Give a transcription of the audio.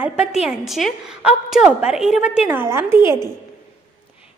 45 October 24-ാം തീയതി.